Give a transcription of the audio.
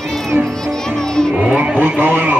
Un punto bueno.